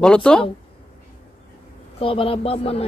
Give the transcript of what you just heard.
বলো তো। আমার আব্বা আম্মা নাই।